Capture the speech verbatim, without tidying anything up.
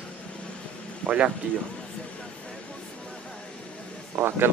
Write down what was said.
Olha aqui, ó. Ó, aquela.